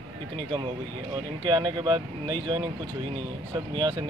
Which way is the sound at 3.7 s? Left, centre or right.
Centre.